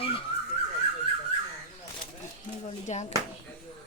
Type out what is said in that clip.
ఇదిగోండి జాంకాయ.